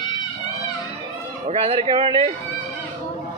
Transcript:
Okay, అందరికీ ఇవ్వండి.